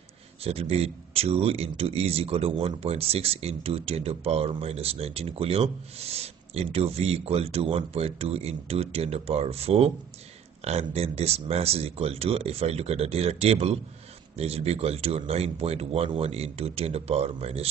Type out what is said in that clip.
So it will be 2 into E is equal to 1.6 into 10 to the power minus 19 coulomb into V equal to 1.2 into 10 to the power 4, and then this mass is equal to, if I look at the data table, this will be equal to 9.11 into 10 to the power minus